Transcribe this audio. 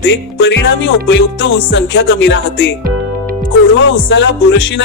परिणामी उपयुक्त ऊस संख्या कमी राहते. खोडवा ऊसाला बुरशी.